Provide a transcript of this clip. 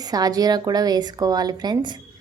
సాజీరా కూడా వేసుకోవాలి ఫ్రెండ్స్.